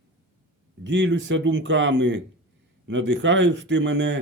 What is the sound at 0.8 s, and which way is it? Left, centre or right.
Speech, right.